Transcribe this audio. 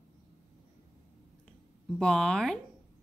Barn.